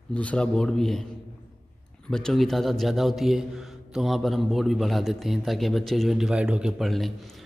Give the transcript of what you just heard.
दूसरा बोर्ड भी है। बच्चों की तादाद ज़्यादा होती है तो वहाँ पर हम बोर्ड भी बढ़ा देते हैं ताकि बच्चे जो है डिवाइड होकर पढ़ लें।